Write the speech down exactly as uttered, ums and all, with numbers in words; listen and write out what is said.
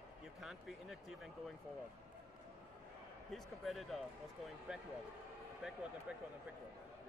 You can't be inactive and going forward. His competitor was going backward, backward and backward and backward.